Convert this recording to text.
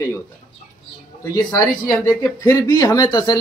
नहीं होता। तो ये सारी चीज़ें हम देख के फिर भी हमें तसल्ली।